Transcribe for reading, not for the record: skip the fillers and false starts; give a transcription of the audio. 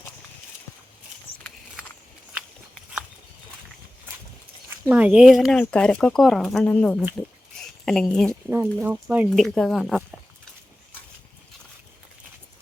മഴ ആൾക്കാരൊക്കെ കുറവാണെന്ന് തോന്നുന്നുണ്ട്, അല്ലെങ്കിൽ നല്ല വണ്ടിയൊക്കെ കാണാം.